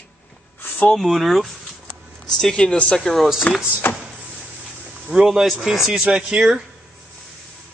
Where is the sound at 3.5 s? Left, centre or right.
Centre.